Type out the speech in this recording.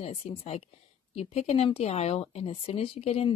It seems like you pick an empty aisle, and as soon as you get in